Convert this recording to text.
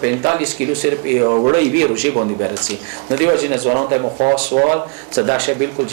45 kilo صرف وړه یوې روژې باندې به رسي. نو دې وجې نه ځوانانو ته مو خواست سوال چې دا شی بالکل.